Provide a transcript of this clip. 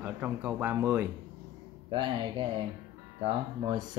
Ở trong câu 30 có ai các em? Có Môi-se.